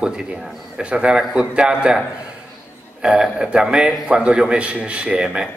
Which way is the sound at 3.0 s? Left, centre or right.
Centre.